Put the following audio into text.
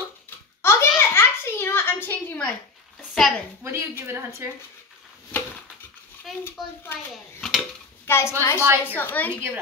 I'll give it, actually, you know what? I'm changing mine. 7. What do you give it, Hunter? I'm Buzz Lightyear. Guys, can I show you something? What do you give it?